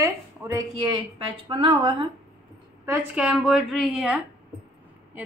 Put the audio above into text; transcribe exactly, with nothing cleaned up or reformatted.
और एक ये पैच बना हुआ है, पैच का एम्ब्रॉयडरी ही है। ये।